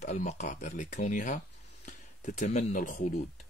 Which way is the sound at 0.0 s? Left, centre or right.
Left.